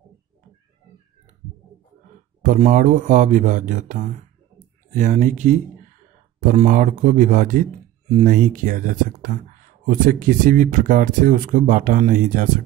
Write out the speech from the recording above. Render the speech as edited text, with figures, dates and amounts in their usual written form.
परमाणु अविभाज्य होता है, यानी कि परमाणु को विभाजित नहीं किया जा सकता, उसे किसी भी प्रकार से उसको बांटा नहीं जा सकता।